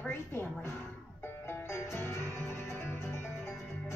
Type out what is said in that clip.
Every family.